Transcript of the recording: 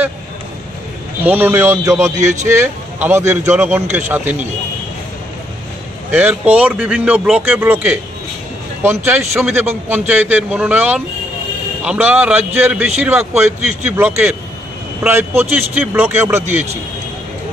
মনোনয়ন জমা দিয়েছে আমাদের জনগণকে সাথে নিয়ে। এরপর বিভিন্ন ব্লকে ব্লকে পঞ্চায়েত সমিতি এবং পঞ্চায়েতের মনোনয়ন আমরা রাজ্যের বেশিরভাগ 35টি ব্লকের প্রায় 25টি ব্লকে আমরা দিয়েছি।